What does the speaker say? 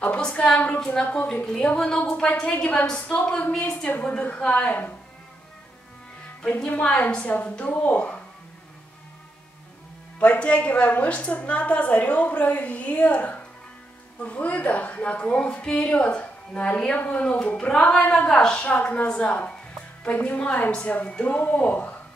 Опускаем руки на коврик, левую ногу подтягиваем, стопы вместе, выдыхаем. Поднимаемся, вдох. Подтягиваем мышцы дна таза, ребра вверх. Выдох, наклон вперед, на левую ногу, правая нога, шаг назад. Поднимаемся, вдох.